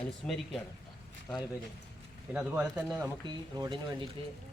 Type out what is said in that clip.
അനുസ്മരിക്കുകയാണ് നാല് പേര്. പിന്നെ അതുപോലെ തന്നെ നമുക്ക് ഈ റോഡിന് വേണ്ടിയിട്ട്